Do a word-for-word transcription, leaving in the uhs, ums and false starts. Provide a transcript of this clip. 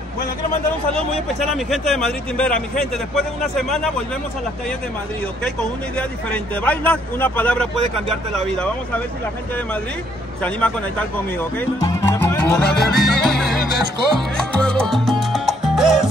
Bueno, quiero mandar un saludo muy especial a mi gente de Madrid Timbera. Mi gente, después de una semana volvemos a las calles de Madrid, ¿ok? Con una idea diferente. Bailas, una palabra puede cambiarte la vida. Vamos a ver si la gente de Madrid se anima a conectar conmigo, ¿ok? Hora de desconsuelo.